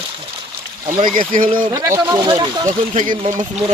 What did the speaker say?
আমরা গেছি হলো অক্টোবরে, তখন থেকে মাছ।